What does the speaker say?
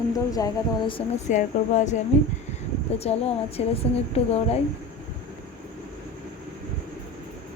সুন্দর জায়গা তোমাদের সঙ্গে শেয়ার করবো আজ আমি। তো চলো আমার ছেলের সঙ্গে একটু দৌড়াই।